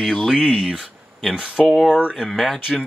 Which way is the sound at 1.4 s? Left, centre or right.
Right.